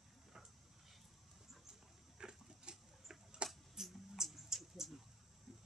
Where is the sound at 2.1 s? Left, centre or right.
Right.